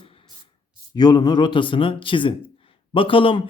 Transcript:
Yolunu, rotasını çizin. Bakalım.